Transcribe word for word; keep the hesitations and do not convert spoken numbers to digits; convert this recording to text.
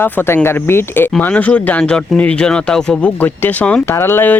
পতেঙ্গার bit মানুষের যানজট নির্জনতা উপভোগ করতেছন, তারালাই।